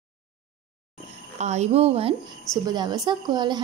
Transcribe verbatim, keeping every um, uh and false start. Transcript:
ආයුබෝවන්, සුබ දවසක් ඔයාලා.